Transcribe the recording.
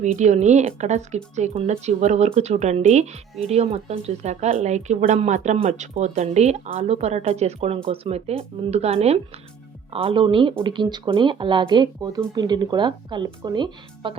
వీడియోని ఎక్కడా స్కిప్ చేయకుండా చివరి వరకు చూడండి. వీడియో మొత్తం చూశాక లైక్ ఇవ్వడం మాత్రం మర్చిపోవద్దండి. ఆలు పరోటా చేసుకోవడం కోసం అయితే ముందుగానే ఆలూని ఉడికించుకొని అలాగే గోధుమ పిండిని కూడా కలుపుకొని పక్కన.